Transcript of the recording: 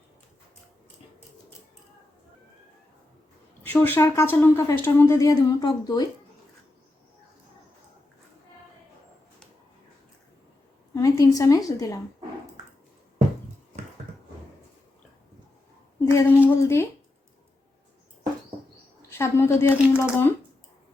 সরষার কাঁচা লঙ্কা পেস্টের মধ্যে দিয়ে দেবো টক দই। আমি 3 চামচ দিলাম। দিয়ে দেবো হলদি, স্বাদ মতো দিয়ে দেবো লবণ।